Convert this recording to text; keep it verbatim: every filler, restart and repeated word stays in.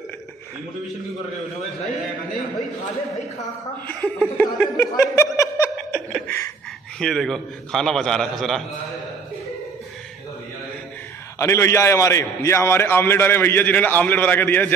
Demotivation क्यों कर रहे हो? नहीं नहीं भाई खा ले भाई, खा खा, हम तो चाहते हैं तू खाए। ये देखो खाना बचा रहा है ससुरा। अनिल भैया आए हमारे, ये हमारे आमलेट वाले भैया जिन्होंने आमलेट बना के दिया है।